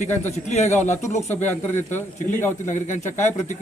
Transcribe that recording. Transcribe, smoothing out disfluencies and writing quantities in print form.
नागरिकांचा चिखली हे गाव लातूर लोकसभेअंतर्गत येतं. चिखली गावातील नागरिकांच्या काय प्रतिक्रिया?